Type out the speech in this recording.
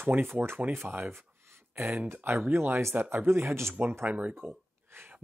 24, 25, and I realized that I really had just one primary goal.